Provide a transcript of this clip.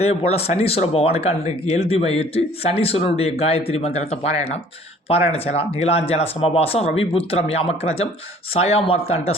அதே போல் சனீஸ்வர பகவானுக்கு அன்றைக்கு எல் தீபம் ஏற்றி சனீஸ்வரனுடைய காயத்ரி மந்திரத்தை பாராயணம் செய்யலாம். நீலாஞ்சன சமபாசம் ரவிபுத்திரம் யாமக்ரஜம் சாயாமார்த்தாண்ட.